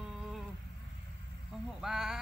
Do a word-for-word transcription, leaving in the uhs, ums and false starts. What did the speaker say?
Con hổ ba.